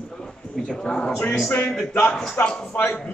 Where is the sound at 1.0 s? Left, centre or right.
Left.